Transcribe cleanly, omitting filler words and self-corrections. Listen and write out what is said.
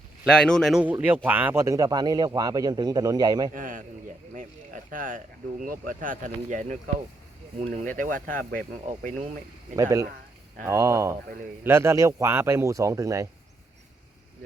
แล้วไอ้นู่นเลี้ยวขวาพอถึงสะพานนี้เลี้ยวขวาไปจนถึงถนนใหญ่ไหม ถนนใหญ่ไม่ถ้าดูงบถ้าถนนใหญ่นู่นเข้าหมู่หนึ่งเลยแต่ว่าถ้าแบบมันออกไปนู้นไม่ ไม่เป็น อ๋อ ต่อไปเลย แล้วถ้าเลี้ยวขวาไปหมู่สองถึงไหน?